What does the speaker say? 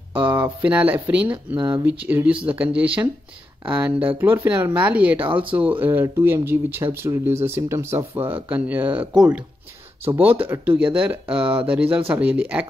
Phenylephrine, which reduces the congestion, and chlorpheniramine maleate also 2 mg, which helps to reduce the symptoms of cold. So both together, the results are really